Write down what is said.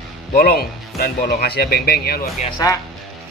Bolong dan bolong, hasilnya beng-beng ya, luar biasa.